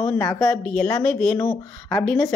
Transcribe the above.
நகை இப்படி எல்லாமே வேணும் அப்படின்னு.